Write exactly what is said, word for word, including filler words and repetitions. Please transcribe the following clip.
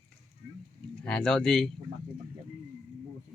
Ah, Lodi. Kumakibak yan.